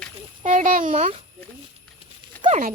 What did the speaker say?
എവിടെ അമ്മ? കാണാൻ.